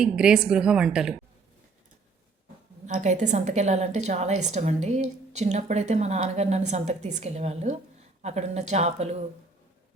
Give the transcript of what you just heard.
Grace గృహ వంటలు. నాకైతే సంతకెళ్ళాలంటే చాలా ఇష్టం అండి. చిన్నప్పుడైతే మా నాన్నగారు నన్ను సంతకు తీసుకెళ్ళేవాళ్ళు. అక్కడున్న చేపలు.